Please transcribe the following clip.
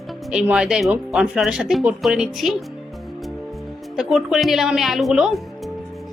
এই ময়দা এবং কর্নফ্লাওয়ারের সাথে কোট করে নিচ্ছি। তো কোট করে নিলাম আমি আলুগুলো।